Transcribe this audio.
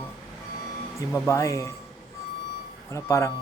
Yung babae, wala, parang.